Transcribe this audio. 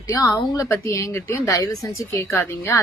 அவங்கள பத்தி என்கிட்டயும் தயவு செஞ்சு கேட்காதீங்க.